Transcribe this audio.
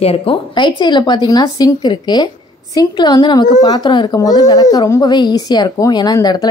இருக்கும். ரைட் சைடில் பார்த்தீங்கன்னா சிங்க் இருக்குது. சிங்க்கில் வந்து நமக்கு பாத்திரம் இருக்கும் போது விளக்க ரொம்பவே ஈஸியாக இருக்கும். ஏன்னா இந்த இடத்துல